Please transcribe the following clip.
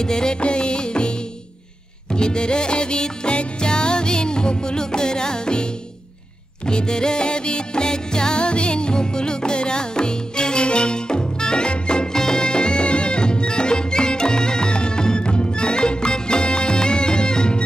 ගෙදරට ඒවි. ගෙදර ඇවිත් ලැජ්ජාවෙන් මුකුළු කරාවි. ගෙදර ඇවිත් ලැජ්ජාවෙන් මුකුළු කරාවි.